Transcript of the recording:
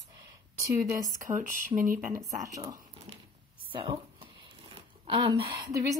to this Coach Mini Bennett satchel. So the reason